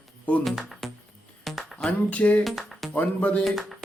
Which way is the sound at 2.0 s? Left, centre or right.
Left.